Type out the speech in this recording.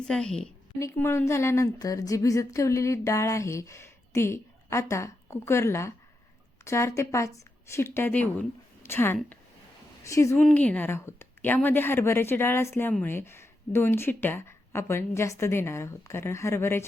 आहे. कणिक मळून झाल्यानंतर जी भिजत ठेवलेली डाळ आहे ती आता कुकरला 4 ते 5 शिट्ट्या देऊन छान शिजवून घेणार आहोत. यामध्ये हरभऱ्याची डाळ असल्यामुळे 2 शिट्ट्या आपण जास्त देणार आहोत, कारण हरभऱ्याची.